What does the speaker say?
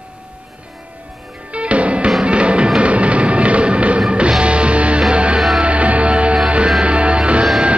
(no speech)